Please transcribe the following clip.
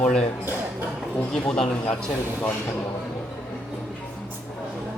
원래 고기보다는 야채를 좀 좋아하는 편이어가지고.